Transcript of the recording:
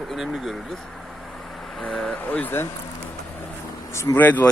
Önemli görülür. O yüzden şimdi buraya.